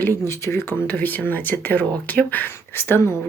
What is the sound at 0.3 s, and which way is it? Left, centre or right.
Speech, left.